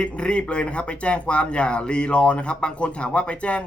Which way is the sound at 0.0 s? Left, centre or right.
Left.